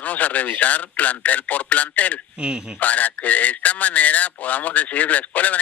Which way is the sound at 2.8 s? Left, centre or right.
Left.